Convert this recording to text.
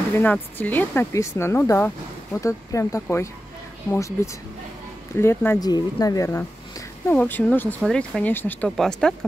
12 лет написано. Ну да, вот это прям такой, может быть, лет на 9, наверное. Ну, в общем, нужно смотреть, конечно, что по остаткам.